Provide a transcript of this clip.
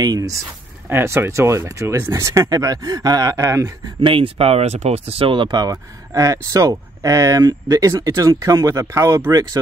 Mains. Sorry, it's all electrical, isn't it? But mains power as opposed to solar power. It doesn't come with a power brick, so